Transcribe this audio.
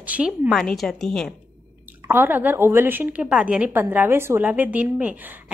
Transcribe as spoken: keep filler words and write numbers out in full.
अच्छी मानी जाती हैं। और अगर ओवुलेशन के बाद यानी पंद्रहवें सोलहवें दिन में।